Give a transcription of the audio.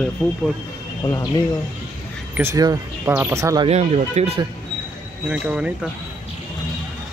De fútbol con los amigos, qué sé yo, para pasarla bien, divertirse. Miren qué bonita.